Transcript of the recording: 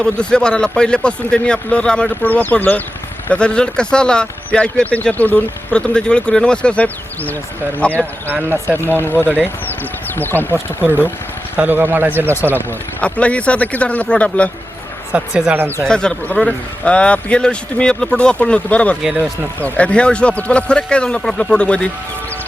दुसऱ्या बाराला पहिल्यापासून त्यांनी आपलं रामायण प्रोडक्ट वापरलं, त्याचा रिझल्ट कसा आला ते ऐकूया त्यांच्या तोंडून. प्रथम त्यांची ओळख करूया. नमस्कार साहेब. नमस्कार, मी अण्णासाहेब मोहन गोदडे, मुक्काम पोस्ट कुरडू, तालुका माढा, जिल्हा सोलापूर. आपला ही साधा किती झाडांचा प्लॉट आपला? 700 झाडांचा आहे. 7 झाड, बरोबर. गेल्या वर्षी तुम्ही आपलं प्रोडक्ट वापरलं नव्हतं, बरोबर? गेल्या वेळेस नको. आता ह्या वर्षी वापर, तुम्हाला फरक काय जाणवला आपल्या प्रोडक्टमध्ये?